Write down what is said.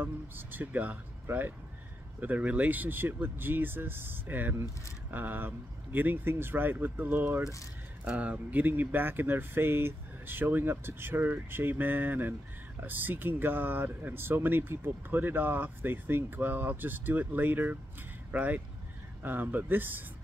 Comes to God, right? With a relationship with Jesus and getting things right with the Lord, getting back in their faith, showing up to church, amen, and seeking God. And so many people put it off. They think, well, I'll just do it later, right? But this